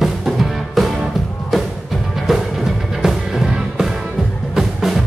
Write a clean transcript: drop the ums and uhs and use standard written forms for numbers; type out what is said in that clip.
(no speech)